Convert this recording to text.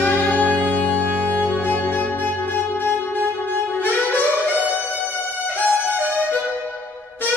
(no speech)